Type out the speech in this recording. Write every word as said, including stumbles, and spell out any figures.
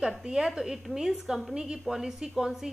करती है तो it means company की पॉलिसी कौन सी?